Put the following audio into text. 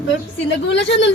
Pepsi. Nagulat siya nung.